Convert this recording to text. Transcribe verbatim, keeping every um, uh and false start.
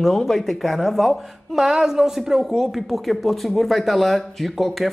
Não vai ter carnaval, mas não se preocupe, porque Porto Seguro vai estar lá de qualquer